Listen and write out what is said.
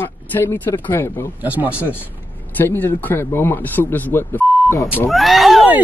Take me to the crib, bro. That's my sis. Take me to the crib, bro. I'm about to shoot this whip the f up, bro. Oh!